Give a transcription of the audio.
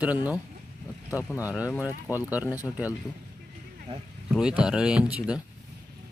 मित्रांनो, आत्ता आपण आरळमळ्यात कॉल करण्यासाठी आलतो रोहित आरळे यांची इथं.